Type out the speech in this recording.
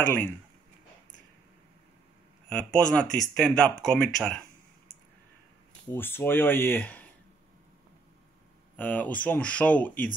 Carlin, poznati stand-up komičar, u svom showu It's